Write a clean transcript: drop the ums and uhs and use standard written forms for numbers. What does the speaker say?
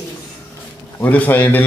ഒരു സൈഡിൽ.